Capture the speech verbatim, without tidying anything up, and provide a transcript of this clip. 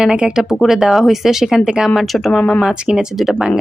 নাকি একটা পুকুরে দেওয়া হয়েছে, সেখান থেকে আমার ছোট মামা মাছ কিনেছে দুটো। পাঙ্গাস।